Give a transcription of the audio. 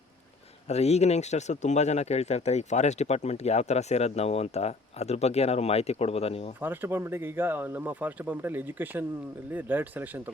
ಆದರೆ ಈಗಿನ ಯಂಗ್ಸ್ಟರ್ಸು ತುಂಬ ಜನ ಕೇಳ್ತಾ ಇರ್ತಾರೆ, ಈಗ ಫಾರೆಸ್ಟ್ ಡಿಪಾರ್ಟ್ಮೆಂಟ್ಗೆ ಯಾವ ಥರ ಸೇರೋದು ನಾವು ಅಂತ. ಅದ್ರ ಬಗ್ಗೆ ಏನಾದ್ರು ಮಾಹಿತಿ ಕೊಡ್ಬೋದಾ ನೀವು? ಫಾರೆಸ್ಟ್ ಡಿಪಾರ್ಟ್ಮೆಂಟಿಗೆ ಈಗ ನಮ್ಮ ಫಾರೆಸ್ಟ್ ಡಿಪಾರ್ಟ್ಮೆಂಟಲ್ಲಿ ಎಜುಕೇಷನಲ್ಲಿ ಡೈರೆಕ್ಟ್ ಸೆಲೆಕ್ಷನ್.